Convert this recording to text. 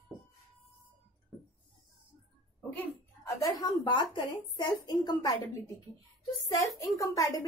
Okay, अगर हम बात करें सेल्फ इनकम्पैटिबिलिटी की, तो सेल्फ इनकम्पैटिबिलिटी।